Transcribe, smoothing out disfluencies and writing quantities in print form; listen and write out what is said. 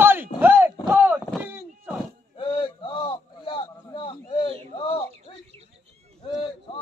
1, 2, 3, 4। 1, 2, 3, 1, 2, 1।